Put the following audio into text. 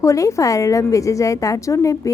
হলেই fire alarm বেজে যায়, তার জন্য।